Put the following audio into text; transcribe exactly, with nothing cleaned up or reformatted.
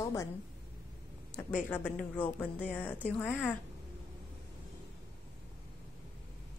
Bệnh, đặc biệt là bệnh đường ruột, bệnh tiêu hóa ha.